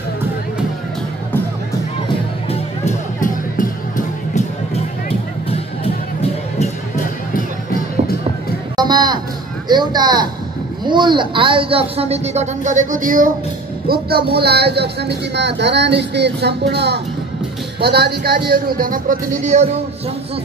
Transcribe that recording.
एउटा मूल आयोजक समिति गठन गरेको थियो। उक्त मूल आयोजक समितिमा धरान स्थित सम्पूर्ण पदाधिकारीहरू, जनप्रतिनिधिहरू,